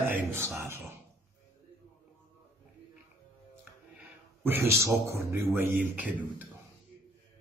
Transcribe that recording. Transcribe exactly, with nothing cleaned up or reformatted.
Aynu saaro wixii soo kordhay waa yeelkadood.